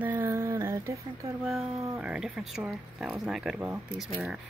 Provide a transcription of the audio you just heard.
Then at a different Goodwill, or a different store, that was not Goodwill. These were